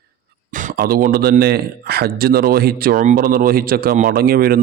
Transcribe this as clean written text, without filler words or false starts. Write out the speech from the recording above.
അതുകൊണ്ട് തന്നെ ഹജ്ജ് നിർവഹിച്ച് ഉംറ നിർവഹിച്ചൊക്കെ മടങ്ങി വരുന്ന.